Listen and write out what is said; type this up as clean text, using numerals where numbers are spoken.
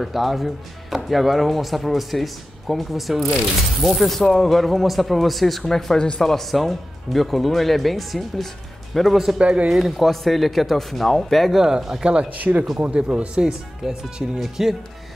Confortável. E agora eu vou mostrar para vocês como que você usa ele. Bom, pessoal, agora eu vou mostrar para vocês como é que faz a instalação do Biocoluna. Ele é bem simples. Primeiro você pega ele, encosta ele aqui até o final. Pega aquela tira que eu contei para vocês, que é essa tirinha aqui.